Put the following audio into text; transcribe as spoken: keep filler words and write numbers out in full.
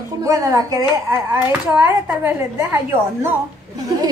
Bueno, la que de, ha, ha hecho área tal vez les deja, yo no.